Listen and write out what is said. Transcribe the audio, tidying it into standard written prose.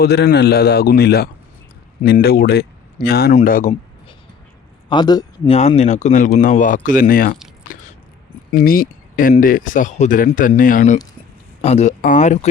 സഹോദരനല്ലാതാകുന്നില്ല. നിന്റെ കൂടെ ഞാനുണ്ടാകും. അത് ഞാൻ നിനക്ക് നൽകുന്ന വാക്ക് തന്നെയാ. നീ എന്റെ സഹോദരൻ തന്നെയാണ്. അത് ആരൊക്കെ.